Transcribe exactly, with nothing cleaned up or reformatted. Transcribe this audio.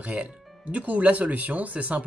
réel. Du coup, la solution, c'est simplement